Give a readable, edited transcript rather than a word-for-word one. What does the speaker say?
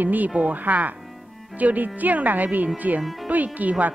理无合，就伫众人的面前对基法。